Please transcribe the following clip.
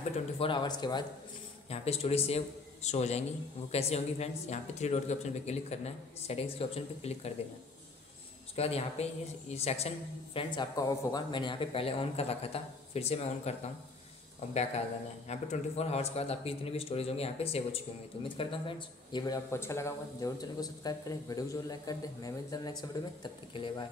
पे 24 आवर्स के बाद यहाँ पे story save show हो जाएंगी। वो कैसे होंगी फ्रेंड्स, यहाँ पे 3 डॉट के ऑप्शन पे क्लिक करना है, सेटिंग्स के ऑप्शन पे क्लिक कर देना है। उसके बाद यहाँ पे ये सेक्शन फ्रेंड्स आपका ऑफ होगा। मैंने यहाँ पे पहले ऑन कर रखा था, फिर से मैं ऑन करता हूँ और बैक आ जाना है। यहाँ पे 24 आवर्स के बाद आपकी जितनी भी स्टोरीज होंगी यहाँ पे सेव हो चुकी होंगी। तो उम्मीद करता हूँ फ्रेंड्स ये वीडियो आपको अच्छा लगा होगा। जरूर चैनल को सब्सक्राइब करें, वीडियो को जरूर लाइक कर दें। मैं मिलता हूँ नेक्स्ट वीडियो में, तब तक के लिए बाय।